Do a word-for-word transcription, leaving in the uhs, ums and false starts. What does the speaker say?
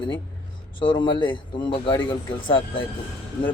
ಶೋರೂಮಲ್ಲಿ ತುಂಬ ಗಾಡಿಗಳು ಕೆಲಸ ಆಗ್ತಾಯಿತ್ತು. ಅಂದರೆ.